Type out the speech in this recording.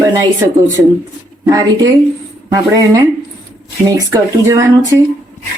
બનાવી શકો છો. આ રીતે આપણે એને મિક્સ કરતું જવાનું છે.